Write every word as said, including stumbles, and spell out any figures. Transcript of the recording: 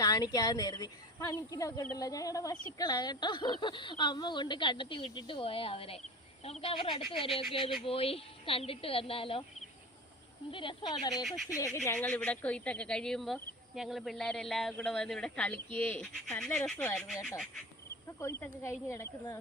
കാണിക്കാന്ന് കരുതി. ആ നിൽക്കുന്നൊക്കെ ഉണ്ടല്ലോ ഞങ്ങളുടെ പശുക്കളാ കേട്ടോ. അമ്മ കൊണ്ട് കണ്ടെത്തി വിട്ടിട്ട് പോയാ അവരെ. നമുക്ക് അവരുടെ അടുത്ത് വരെയൊക്കെ ഒന്ന് പോയി കണ്ടിട്ട് വന്നാലോ? എന്ത് രസമാണെന്നറിയോ കൊച്ചിലെയൊക്കെ ഞങ്ങളിവിടെ കൊയ്ത്തൊക്കെ കഴിയുമ്പോൾ ഞങ്ങൾ പിള്ളേരെല്ലാം കൂടെ വന്ന് ഇവിടെ കളിക്കുകയും നല്ല രസമായിരുന്നു കേട്ടോ. അപ്പോൾ കൊയ്ത്തൊക്കെ കഴിഞ്ഞ് കിടക്കുന്ന.